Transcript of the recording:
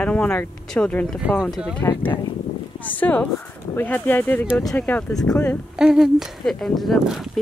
I don't want our children to fall into the cacti. So we had the idea to go check out this cliff, and it ended up